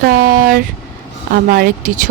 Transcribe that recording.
নমস্কার, আমার একটি।